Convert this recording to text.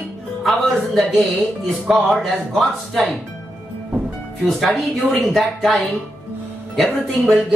Hours in the day is called as God's time. If you study during that time, everything will